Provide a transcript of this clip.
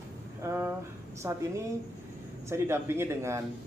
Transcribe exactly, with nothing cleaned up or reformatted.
Uh, saat ini saya didampingi dengan